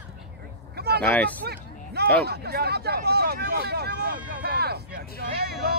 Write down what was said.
Come on, Nice. Quick. No, Go. Stop that ball. Dribble, dribble, pass. There you go.